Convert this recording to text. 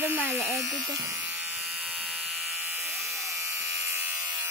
Male.